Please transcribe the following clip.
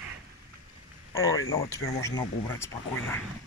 Ой, ну вот теперь можно ногу убрать спокойно.